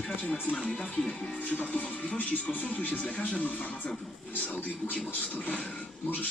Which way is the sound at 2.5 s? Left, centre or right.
Left.